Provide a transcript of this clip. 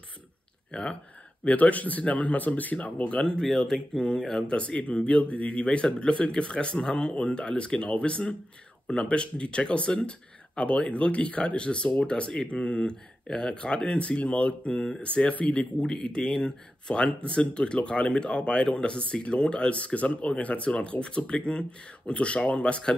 Ja, wir Deutschen sind ja manchmal so ein bisschen arrogant. Wir denken, dass eben wir die Weisheit mit Löffeln gefressen haben und alles genau wissen und am besten die Checker sind. Aber in Wirklichkeit ist es so, dass eben gerade in den Zielmärkten sehr viele gute Ideen vorhanden sind durch lokale Mitarbeiter und dass es sich lohnt, als Gesamtorganisation da drauf zu blicken und zu schauen, was kann